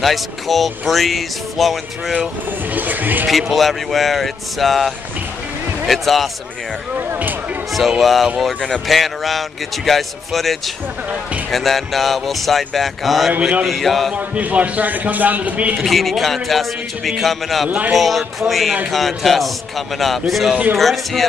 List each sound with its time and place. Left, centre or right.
0.0 s speech: centre
2.7 s a man's voice: right
3.3 s speech: centre
8.0 s speech: centre
13.4 s speech: right
13.7 s speech: centre
14.1 s a man's voice: right
15.8 s speech: centre
17.6 s a man's voice: right
17.9 s speech: centre